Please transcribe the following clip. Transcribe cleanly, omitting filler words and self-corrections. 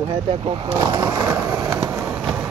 O rap é compromisso.